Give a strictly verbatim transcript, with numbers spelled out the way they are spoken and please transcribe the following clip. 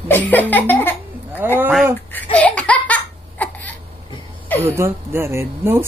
Ah! Rudolph the Red-Nosed.